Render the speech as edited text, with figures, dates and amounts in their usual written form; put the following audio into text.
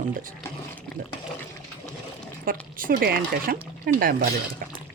ഉണ്ട്. ഇത് കുറച്ചുകൂടി ആയതിനു ശേഷം രണ്ടാം പാൽ ചേർക്കാം.